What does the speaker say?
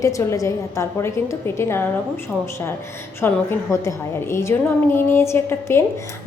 চলে যায়, আর তারপরে কিন্তু পেটে নানা রকম সমস্যার সম্মুখীন হতে হয়। আর এই জন্য আমি নিয়ে নিয়েছি একটা পেন।